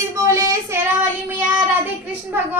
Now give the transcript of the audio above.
बोले शेरा वाली मैया, राधे कृष्ण भगवान।